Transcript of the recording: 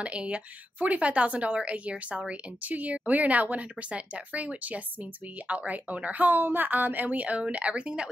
On a $45,000 a year salary in 2 years. We are now 100% debt free, which yes means we outright own our home, and we own everything that